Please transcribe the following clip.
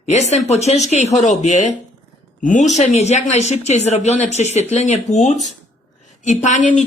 Jestem po ciężkiej chorobie, muszę mieć jak najszybciej zrobione prześwietlenie płuc i panie mi